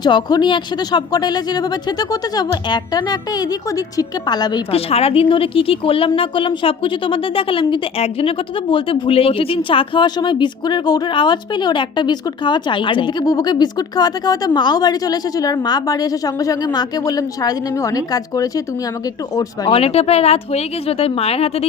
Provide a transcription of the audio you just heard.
যখনই একসাথে সব কটা এলাচ এভাবে থেতো করতে যাবো, একটা না একটা এদিক ওদিক ছিটকে পালাবেই। সারাদিন ধরে কি কি করলাম না করলাম সবকিছু তোমাদের দেখালাম, কিন্তু একজনের কথা তো বলতে ভুলেই। প্রতিদিন চা খাওয়ার সময় বিস্কুটের কৌটোর আওয়াজ পেলে ওর একটা বিস্কুট খাওয়া চাই। আর এদিকে বুবুকে বিস্কুট খাওয়াতে খাওয়াতে মাও বাড়ি চলে এসেছিল। আর মা বাড়ি এসে সঙ্গে সঙ্গে মাকে বললাম, সারাদিন আমি অনেক কাজ করেছি, তুমি আমাকে একটু ওটস বানিয়ে। অনেকটা প্রায় রাত হয়ে গেছিল, তাই মায়ের হাতের।